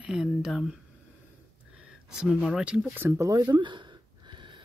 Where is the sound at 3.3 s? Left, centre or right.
Right.